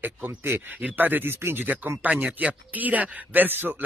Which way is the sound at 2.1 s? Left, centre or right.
Right.